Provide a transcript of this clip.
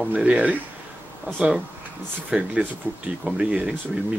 Havne i regjering. Altså, selvfølgelig, så fort de kommer i regjering, så vil